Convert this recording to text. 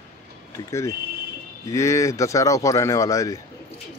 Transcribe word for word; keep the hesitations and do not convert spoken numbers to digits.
ठीक है जी, ये दशहरा ऑफर रहने वाला है जी।